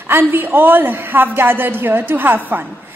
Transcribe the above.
And we all have gathered here to have fun.